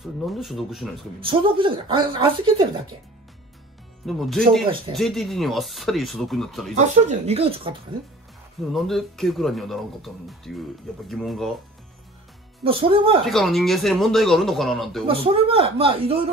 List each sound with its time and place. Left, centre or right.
0.0 s speech: centre
1.2 s speech: centre
4.0 s speech: centre
6.7 s speech: right
8.7 s speech: centre
12.6 s speech: centre
13.2 s speech: centre
15.0 s speech: centre